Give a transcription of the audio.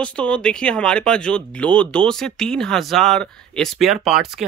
दोस्तों देखिए, हमारे पास जो 2 से 3 हजार स्पेयर पार्ट्स के।